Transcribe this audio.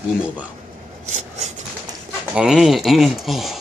무 먹어봐.